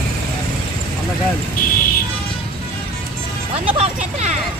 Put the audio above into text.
100 కాయలు. 100కు ఒక చిత్ర.